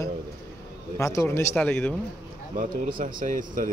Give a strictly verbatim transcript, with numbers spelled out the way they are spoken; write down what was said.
Motori nechtalik edi buni? Motori sakson yettitalik.